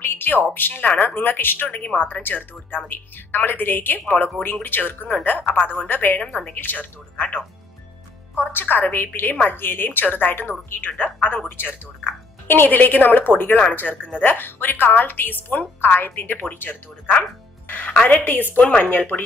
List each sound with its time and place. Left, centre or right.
0.0 s a woman's voice: left
6.2 s a woman's voice: centre
6.6 s speech: left
8.5 s a woman's voice: left